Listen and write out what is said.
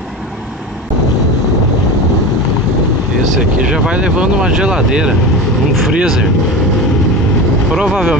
Esse aqui já vai levando uma geladeira, um freezer. Provavelmente.